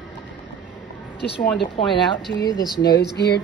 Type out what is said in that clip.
Just wanted to point out to you this nose gear.